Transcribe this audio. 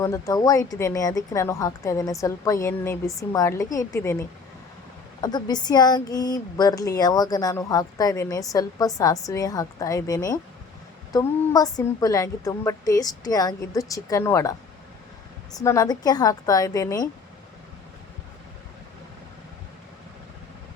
ಒಂದು ತವ ಇಟ್ಟಿದ್ದೇನೆ, ಅದಕ್ಕೆ ನಾನು ಹಾಕ್ತಾ ಇದ್ದೇನೆ ಸ್ವಲ್ಪ ಎಣ್ಣೆ ಬಿಸಿ ಮಾಡಲಿಕ್ಕೆ ಇಟ್ಟಿದ್ದೇನೆ. ಅದು ಬಿಸಿಯಾಗಿ ಬರಲಿ, ಆವಾಗ ನಾನು ಹಾಕ್ತಾ ಇದ್ದೇನೆ ಸ್ವಲ್ಪ ಸಾಸಿವೆ ಹಾಕ್ತಾ ಇದ್ದೇನೆ. ತುಂಬ ಸಿಂಪಲಾಗಿ ತುಂಬ ಟೇಸ್ಟಿಯಾಗಿದ್ದು ಚಿಕನ್ ವಡ. ಸೊ ನಾನು ಅದಕ್ಕೆ ಹಾಕ್ತಾ ಇದ್ದೇನೆ.